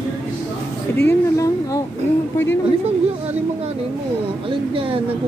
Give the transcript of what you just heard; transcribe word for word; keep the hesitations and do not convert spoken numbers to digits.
Eh di yun na lang. Oh, yung, pwede naman. Alin bang yung alin mga ano mo? Alin dyan? Nang